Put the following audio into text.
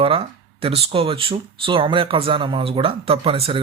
ద్వారా తెలుసుకోవచ్చు. సో ఉమ్రే ఖజా నమాజ్ కూడా తప్పనిసరిగా.